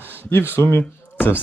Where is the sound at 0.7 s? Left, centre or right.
Left.